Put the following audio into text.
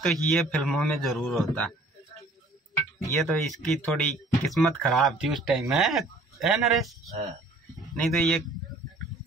तो ये फिल्मों में जरूर होता। ये तो इसकी थोड़ी किस्मत खराब थी उस टाइम, है नरेश? हाँ। नहीं तो ये।